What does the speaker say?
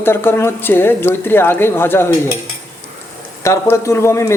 তার কারণ হচ্ছে জয়িত্রী আগেই ভাজা হয়ে যায়। তারপরে তুলবো আমি।